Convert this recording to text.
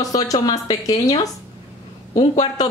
Los 8 más pequeños, un cuarto